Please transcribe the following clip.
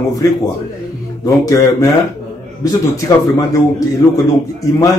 Vrai quoi. Donc mais biso totika vraiment donc eloko, donc image.